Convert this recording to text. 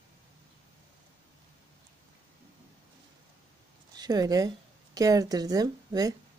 Şöyle gerdirdim ve